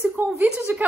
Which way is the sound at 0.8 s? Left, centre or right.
Right.